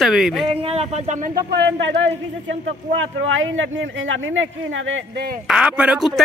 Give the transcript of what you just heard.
usted vive? En el apartamento 42, edificio 104, ahí en la misma esquina de Ah, pero es que usted